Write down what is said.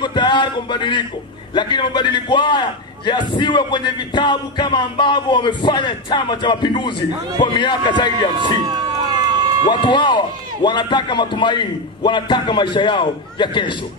Tayari kwa mabadiliko, lakini mabadiliko haya yasiwe kwenye vitabu kama ambavyo wamefanya Chama cha Mapinduzi kwa miaka zaidi ya 50. Watu hawa wanataka matumaini, wanataka maisha yao ya kesho.